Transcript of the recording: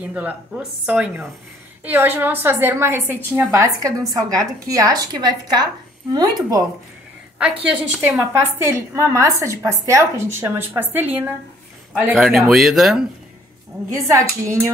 Píndola, o sonho. E hoje vamos fazer uma receitinha básica de um salgado que acho que vai ficar muito bom. Aqui a gente tem uma massa de pastel, que a gente chama de pastelina. Olha carne aqui, moída. Um guisadinho.